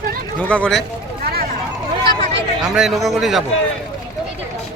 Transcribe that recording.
নৌকা করে আমরা এই নৌকা করে যাব।